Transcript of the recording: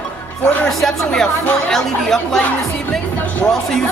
For the reception, we have full LED uplighting this evening. We're also using